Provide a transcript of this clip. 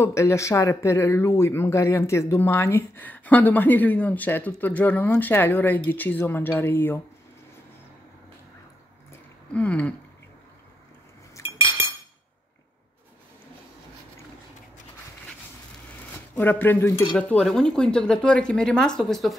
Lasciare per lui, magari anche domani, ma domani lui non c'è, tutto il giorno non c'è, allora ho deciso a mangiare io. Ora prendo integratore, unico integratore che mi è rimasto questo.